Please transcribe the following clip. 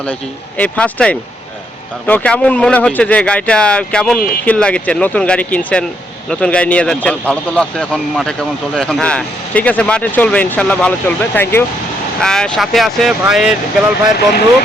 চালাইছি। এই first time? তো কেমন মনে হচ্ছে যে গাড়িটা কেমন ফিল লাগছে? নতুন গাড়ি কিনছেন, নতুন গাড়ি নিয়ে যাচ্ছেন। ভালো তো লাগছে, এখন মাঠে কেমন চলে এখন। হ্যাঁ, ঠিক আছে, মাঠে চলবে ইনশাল্লাহ, ভালো চলবে। Thank you. সাথে আছে ভাইয়ের, বেলাল ভাইয়ের বন্ধু।